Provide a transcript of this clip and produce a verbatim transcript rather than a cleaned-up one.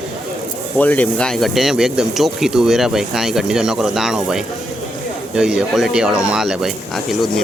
ક્વોલિટીમાં કાંઈ ઘટે નહીં ભાઈ, એકદમ ચોખ્ખી તુવેર હે ભાઈ, કાંઈ ઘટે નહીં. જો નકરો દાણો ભાઈ, જોઈ લો, ક્વોલિટી વાળો માલ હે ભાઈ, આખી લૂઝની.